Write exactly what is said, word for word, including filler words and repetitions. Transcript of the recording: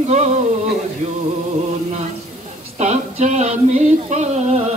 Go yona stap cha me pa.